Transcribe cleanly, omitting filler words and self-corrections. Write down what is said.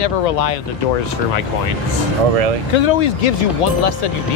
Never rely on the doors for my coins. Oh, really? Because it always gives you one less than you need.